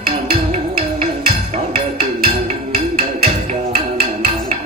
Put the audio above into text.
Parvati Nanda Gajanana.